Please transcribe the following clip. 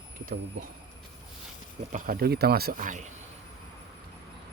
Kito bubuh. Lepah pado kito masuk air.